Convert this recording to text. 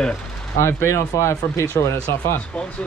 I've been on fire from petrol and it's not fun.